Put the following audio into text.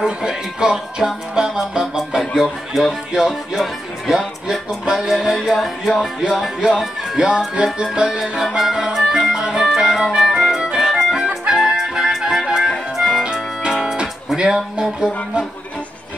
И кох, чамба, мамба, бамба, йох, йох, йох, йох, йох, йох, тумба, ля, ля, йох, йох, йох, йох, йох, йох, тумба, ля, ля, мама, мама. Мне муторно.